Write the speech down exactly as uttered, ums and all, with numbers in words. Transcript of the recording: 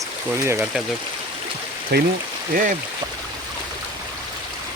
कोळी हे करतात खंय न्हू हे.